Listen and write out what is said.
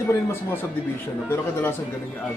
Pa rin naman sa mga subdivision, no? Pero kadalasan ganun yung.